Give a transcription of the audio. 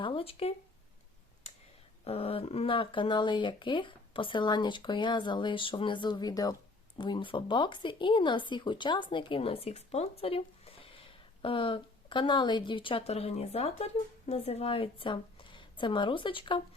Галочки, на канали яких посиланнячко я залишу внизу відео в інфобоксі, і на всіх учасників, на всіх спонсорів. Канали дівчат-організаторів називаються, це Марусечка.